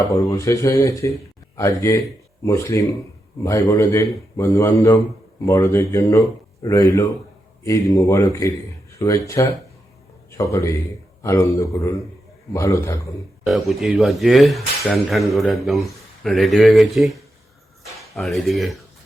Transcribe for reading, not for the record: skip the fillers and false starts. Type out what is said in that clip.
পর্ব শেষ হয়ে গেছে। আজকে মুসলিম ভাই বোনেদের, বন্ধুবান্ধব, বড়দের জন্য রইল ঈদ মুবারকের শুভেচ্ছা। সকলেই আনন্দ করুন, ভালো থাকুন। 25 বাজে, স্নান টান করে একদম রেডি হয়ে গেছি। আর এদিকে